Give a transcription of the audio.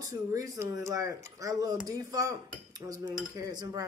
Too recently, like our little default has been carrots and broccoli.